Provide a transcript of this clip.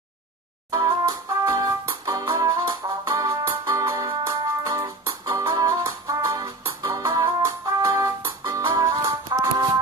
(no speech)